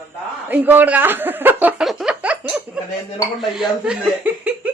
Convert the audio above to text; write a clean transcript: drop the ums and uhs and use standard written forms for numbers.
ఇంకొకటి కావాలి. నేను తినకుండా అయ్యాల్సిందే.